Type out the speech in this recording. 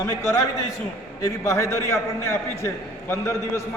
અમે કરાવી દઈશું એવી બાહેધરી આપણને આપી છે. 15 દિવસમાં.